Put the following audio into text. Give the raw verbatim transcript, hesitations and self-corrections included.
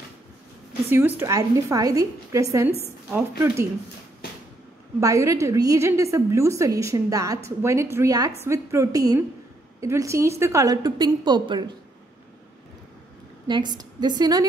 It is used to identify the presence of protein. Biuret reagent is a blue solution that when it reacts with protein, it will change the color to pink purple. Next, the synonym.